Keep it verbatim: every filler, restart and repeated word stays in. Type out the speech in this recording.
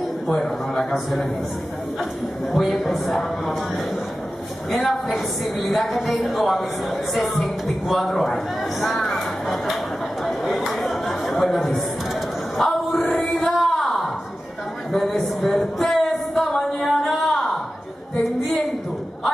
Bueno, no, la canción es esa. Voy a empezar. Miren la flexibilidad que tengo a mis sesenta y cuatro años. Bueno, dice: aburrida, me desperté esta mañana tendiendo.